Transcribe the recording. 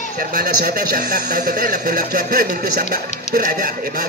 Sermana Sote, shot clock down to 10. Pull up jumper, mintis ang tirada.